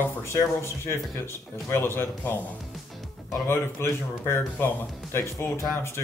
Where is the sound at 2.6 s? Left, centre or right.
Centre.